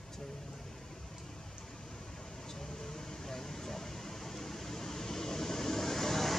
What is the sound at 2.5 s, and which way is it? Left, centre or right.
Vehicle, centre.